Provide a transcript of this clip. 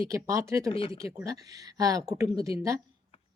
ಪಾತ್ರೆ ತೊಳೆಯೋದಕ್ಕೆ ಕೂಡ ಕುಟುಂಬದಿಂದ.